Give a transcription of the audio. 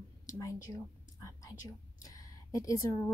Mind you, it is a